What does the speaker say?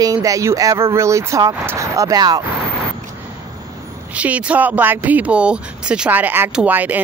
That you ever really talked about. She taught black people to try to act white.